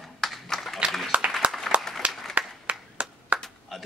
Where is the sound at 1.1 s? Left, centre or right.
Right.